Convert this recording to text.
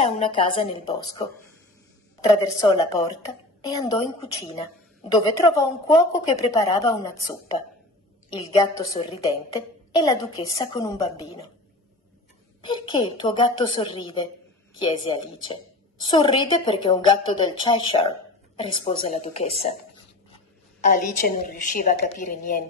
A una casa nel bosco. Attraversò la porta e andò in cucina, dove trovò un cuoco che preparava una zuppa, il gatto sorridente e la duchessa con un bambino. Perché il tuo gatto sorride? Chiese Alice. Sorride perché è un gatto del Cheshire, rispose la duchessa. Alice non riusciva a capire niente.